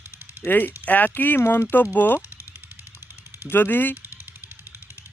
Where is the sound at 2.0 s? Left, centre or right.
Left.